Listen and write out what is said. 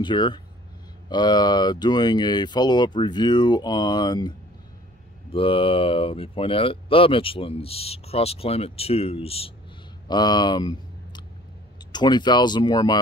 Here, doing a follow-up review on the, let me point at it, the Michelin's CrossClimate 2s. 20,000 more miles.